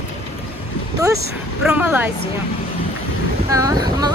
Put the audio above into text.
Тож, про Малайзію.